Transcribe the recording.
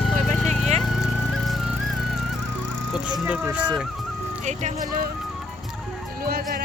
ওই পাশে গিয়ে কত সুন্দর করছে। এটা হলো লোহাগাড়া।